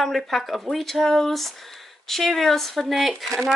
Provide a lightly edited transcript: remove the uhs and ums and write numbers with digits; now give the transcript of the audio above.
Family pack of Weetos, Cheerios for Nick, an